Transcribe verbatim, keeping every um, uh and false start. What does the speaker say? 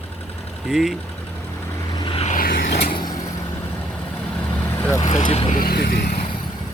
ही रस्त्याची परिस्थिती.